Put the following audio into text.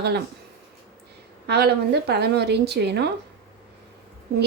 அகலம் வந்து 11 இன்ச் வேணும். இங்கே.